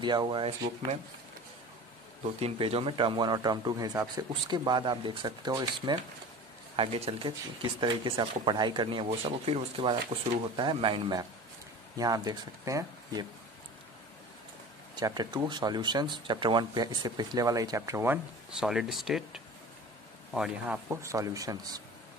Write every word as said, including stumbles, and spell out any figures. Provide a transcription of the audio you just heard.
दिया हुआ है इस बुक में दो तीन पेजों में टर्म वन और टर्म टू के हिसाब से। उसके बाद आप देख सकते हो इसमें आगे चल के किस तरीके से आपको पढ़ाई करनी है वो सब। और फिर उसके बाद आपको शुरू होता है माइंड मैप। यहाँ आप देख सकते हैं ये chapter two solutions, chapter one पे इससे पिछले वाला ये chapter one solid state, और यहाँ आपको सॉल्यूशंस।